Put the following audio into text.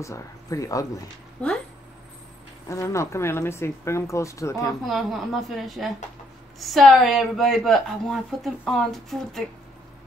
Are pretty ugly. What? I don't know. Come here, let me see. Bring them closer to the camera. Hold on, hold on. I'm not finished yet. Sorry, everybody, but I want to put them on to put the.